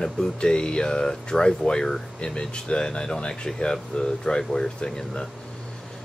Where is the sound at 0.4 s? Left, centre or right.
Left.